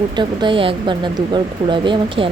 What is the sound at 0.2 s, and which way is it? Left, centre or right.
Speech, right.